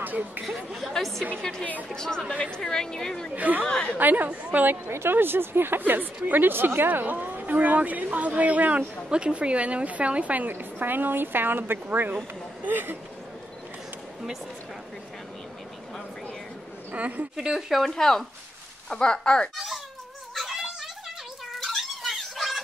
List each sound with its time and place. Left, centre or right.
0.0 s speech: right
0.7 s a woman's voice: centre
3.3 s a woman's voice: right
3.6 s a woman's voice: centre
4.0 s a woman's voice: right
4.6 s a woman's voice: right
16.9 s a woman's voice: right
17.4 s a woman's voice: centre
17.8 s a woman's voice: centre
19.5 s cat: centre
20.3 s music: centre
21.5 s a sound: centre